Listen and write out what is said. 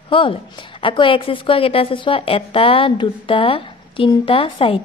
হ'ল। আকৌ x square কেইটা আছে চোৱা, এটা, দুটা, তিনিটা, চাৰিটা।